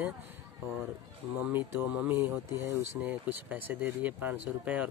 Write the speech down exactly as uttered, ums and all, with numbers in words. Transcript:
और मम्मी तो मम्मी ही होती है, उसने कुछ पैसे दे दिए पाँच सौ रुपये। और।